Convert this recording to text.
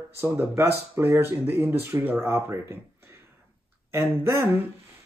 some of the best players in the industry are operating. And then